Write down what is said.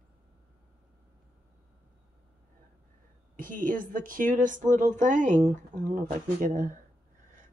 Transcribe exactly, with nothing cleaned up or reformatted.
He is the cutest little thing. I don't know if I can get a